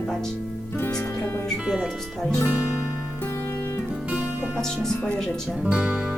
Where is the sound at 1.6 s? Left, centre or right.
Centre.